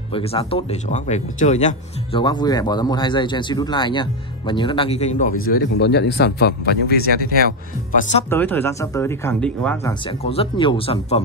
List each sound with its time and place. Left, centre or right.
0.1 s speech: centre
5.5 s speech: left
8.3 s speech: centre
10.2 s speech: left